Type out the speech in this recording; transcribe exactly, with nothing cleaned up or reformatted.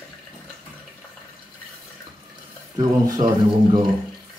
Do one side in one go.